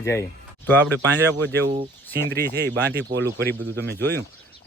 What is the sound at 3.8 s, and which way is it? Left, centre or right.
Speech, right.